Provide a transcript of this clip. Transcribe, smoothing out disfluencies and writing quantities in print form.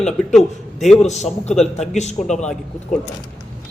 ಬಿಟ್ಟು ದೇವರ ಸಮ್ಮುಖದಲ್ಲಿ ತಗ್ಗಿಸಿಕೊಂಡವನಾಗಿ ಕೂತ್ಕೊಳ್ತಾನೆ.